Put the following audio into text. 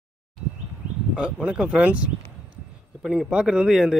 வணக்கம் ஃப்ரெண்ட்ஸ். இப்போ நீங்கள் பார்க்குறது வந்து இந்த